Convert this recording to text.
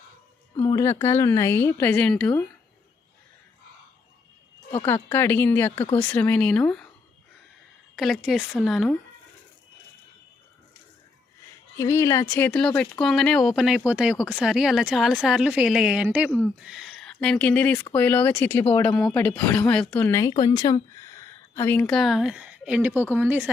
3 రకాలు ఉన్నాయి ప్రజెంటు. ఒక అక్క అడిగింది, అక్క కోసమే నేను కలెక్ట్ చేస్తున్నాను. ఇవి ఇలా చేతిలో పెట్టుకోగానే ఓపెన్ అయిపోతాయి ఒక్కొక్కసారి. అలా చాలాసార్లు ఫెయిల్ అయ్యాయి. అంటే నేను కింది తీసుకుపోయేలోగా చిట్లిపోవడము, పడిపోవడం అవుతున్నాయి. కొంచెం అవి ఇంకా ఎండిపోకముందు.